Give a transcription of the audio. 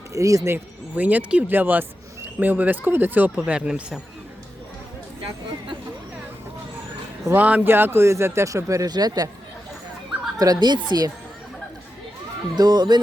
Різних винятків для вас. Ми обов'язково до цього повернемося. Дякую. Вам дякую за те, що бережете традиції. Ви.